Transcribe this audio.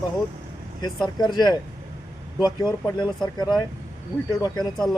आहोत. हे सरकार जे आहे डोक्यावर पडलेलं सरकार आहे, उलट्या डोक्यानं चाललं.